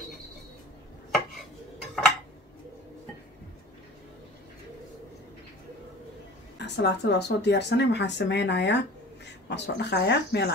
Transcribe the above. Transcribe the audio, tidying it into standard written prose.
Salaatada waa soo diyaarsanay. Waxaan sameynayaa, waan soo dhaqayaa meel.